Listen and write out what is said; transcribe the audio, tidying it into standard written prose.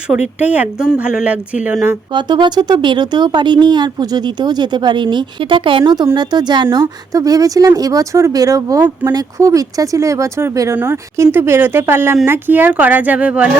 শরীরটাই একদম ভালো লাগছিল না। গত বছর তো বেরোতেও পারিনি আর পুজো দিতেও যেতে পারিনি, সেটা কেন তোমরা তো জানো। তো ভেবেছিলাম এবছর বেরোবো, মানে খুব ইচ্ছা ছিল এবছর বেরোনোর, কিন্তু বেরোতে পারলাম না। কি আর করা যাবে বলো।